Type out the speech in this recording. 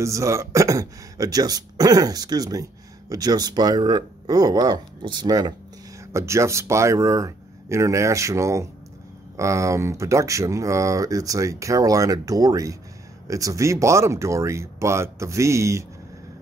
Is a Jeff, excuse me, a Jeff Speyrer. Oh wow, what's the matter? A Jeff Speyrer International production. It's a Carolina dory. It's a V-bottom dory, but the V